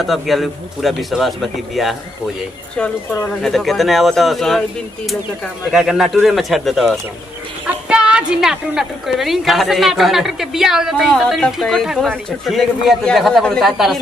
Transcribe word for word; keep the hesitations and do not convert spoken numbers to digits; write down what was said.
तो अब के पूरा विश्वास बा कि बियाह हो जाई। चल ऊपर वाला नहीं तो कितने आवत असन बिनती लेके काम। एकरा के नाटुरे में छाट देता असन। अब का जी नाटू नाटू करबे इनका से नाटू नाटू के बियाह हो जाता त तनी ठीक ठाक बाड़ी। ठीक बियाह तो देखता बड़ तार।